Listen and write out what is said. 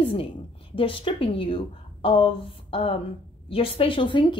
They're stripping you of your spatial thinking.